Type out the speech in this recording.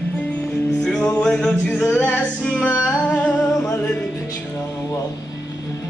Through a window to the last mile, my living picture on the wall.